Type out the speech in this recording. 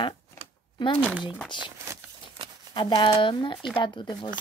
Manu, gente. A da Ana e da Duda eu vou usar.